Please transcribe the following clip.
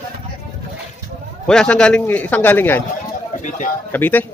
Kuya, saan galing yan? Cavite. Cavite?